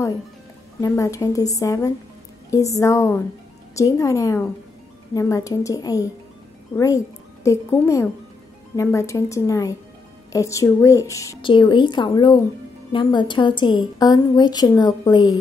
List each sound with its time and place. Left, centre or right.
0.7 s a woman's voice: centre